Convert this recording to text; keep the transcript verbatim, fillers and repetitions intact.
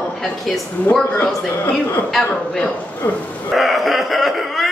Have kissed more girls than you ever will.